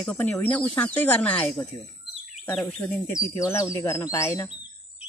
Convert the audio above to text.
पनि होइन, ऊ साँच्चै गर्न आएको थियो, तर उसको दिन त्यति थियो होला, उसले गर्न पाएन।